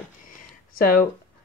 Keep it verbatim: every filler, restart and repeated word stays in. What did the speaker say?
So.